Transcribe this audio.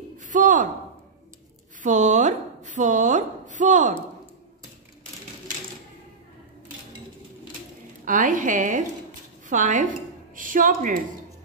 4. 4, 4, 4. I have 5 sharpeners.